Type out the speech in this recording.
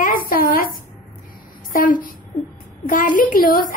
Sauce, some garlic cloves.